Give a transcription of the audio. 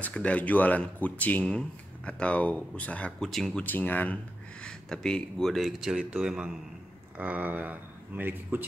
Sekedar jualan kucing atau usaha kucing-kucingan, tapi gue dari kecil itu emang memiliki kucing.